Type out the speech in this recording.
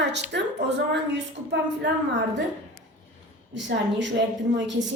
Açtım. O zaman 100 kupam falan vardı. Bir saniye, şu El Primo'yu keseyim.